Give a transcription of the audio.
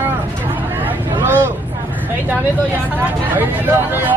Hello. भाई जाने दो यार। भाई।